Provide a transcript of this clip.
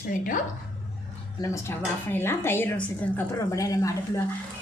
பண்ணிட்டோம். நம்ம stove off பண்ணிடலாம். தயிர் சேர்த்ததுக்கப்புறம் ரொம்ப நேரம் நம்ம அடுப்பில்.